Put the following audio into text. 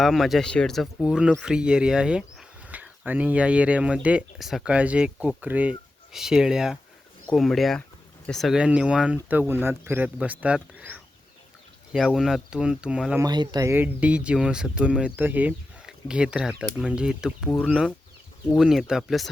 हा माझ्या शेडचा पूर्ण फ्री एरिया आहे आणि या एरियामध्ये सकाळचे कोकरे, शेळ्या, कोंबड्या हे सगळ्या निवांत उन्हात फिरत बसतात. या उन्हातून तुम्हाला माहीत आहे डी जीवनसत्व मिळतं, हे घेत राहतात. म्हणजे इथं पूर्ण ऊन येतं आपलं.